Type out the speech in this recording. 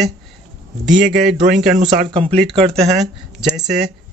दिए गए ड्राइंग के अनुसार कंप्लीट करते हैं, जैसे।